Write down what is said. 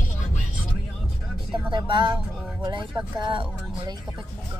Hindi ta mo trabaho, walay pagkaon, walay kapit bugas.